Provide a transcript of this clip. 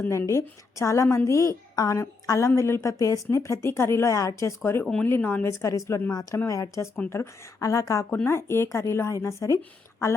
ఉందండి. చాలామంది అల్లం వెల్లుల్లిపాయ పేస్ట్ని ప్రతి కర్రీలో యాడ్ చేసుకోరు, only non veg కర్రీస్లో మాత్రమే యాడ్ చేసుకుంటారు. అలా కాకుండా ఏ కర్రీలో అయినా సరే అల్లం.